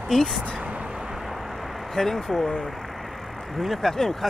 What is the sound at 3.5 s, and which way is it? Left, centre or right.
Speech, centre.